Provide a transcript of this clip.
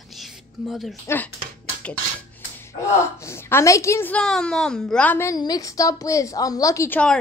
Mother. I'm making some ramen mixed up with Lucky Charms.